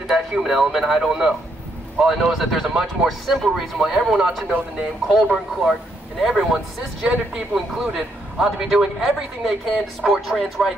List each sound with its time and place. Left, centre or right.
0.1 s a man's voice: centre